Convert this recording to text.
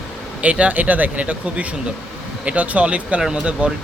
এটা দেখেন, এটা খুবই সুন্দর। এটা হচ্ছে অলিভ কালারের মধ্যে বডি।